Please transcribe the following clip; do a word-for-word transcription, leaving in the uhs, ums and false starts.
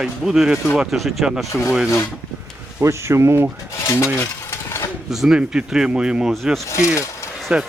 Буде рятувати життя нашим воїнам. Ось чому ми з ним підтримуємо зв'язки. Це.